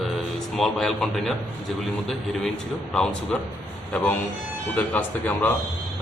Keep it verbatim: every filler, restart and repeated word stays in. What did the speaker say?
Small ভায়াল container, যেগুলির মধ্যে heroin ছিল, ব্রাউন সুগার, এবং ওদের কাছ থেকে আমরা।